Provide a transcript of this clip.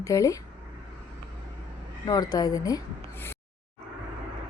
ಅಂಥೇಳಿ ನೋಡ್ತಾ ಇದ್ದೀನಿ.